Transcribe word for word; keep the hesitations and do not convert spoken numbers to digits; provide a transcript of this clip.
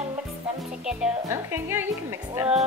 Mix them together. Okay, yeah, you can mix them.